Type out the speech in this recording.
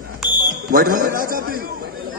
White वाला।